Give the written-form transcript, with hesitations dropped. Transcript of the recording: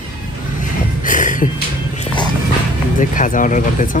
हामी चाहिँ खाजा अर्डर गर्दैछौँ।